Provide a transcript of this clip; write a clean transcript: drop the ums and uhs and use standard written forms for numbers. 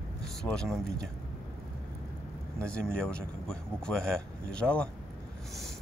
В сложенном виде. На земле уже как бы буква Г лежала.